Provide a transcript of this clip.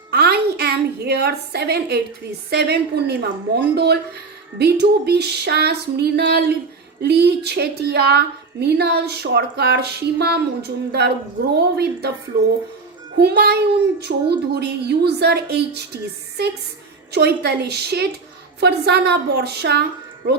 I am here 7837, Purnima Mondal, Bitu Biswas, Mrinali Chetia, Minal Sarkar, Seema Majumdar, grow with the flow, Humayun Chowdhury, user HT6, Chaitali Sheth, Farzana Barsha.